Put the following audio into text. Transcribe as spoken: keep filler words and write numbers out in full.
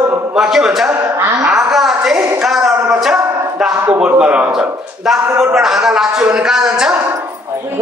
के भन्छ, हाँगा चाहिँ कहाँ रहनुपर्छ? दाखको बोटमा रहन्छ। दाखको बोटबाट हाँगा लाच्यो भने कहाँ जान्छ?